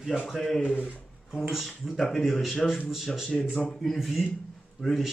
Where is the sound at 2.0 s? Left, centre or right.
Centre.